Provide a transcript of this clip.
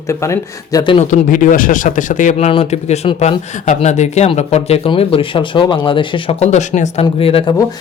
পারেন, যাতে নতুন ভিডিও আসার সাথে সাথেই আপনারা নোটিফিকেশন পান। আপনাদেরকে আমরা পর্যায়ক্রমে বরিশাল সহ বাংলাদেশের সকল দর্শনীয় স্থান ঘুরিয়ে দেখাবো।